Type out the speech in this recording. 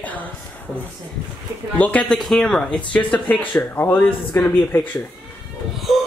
Look at the camera. It's just a picture. All it is is going to be a picture.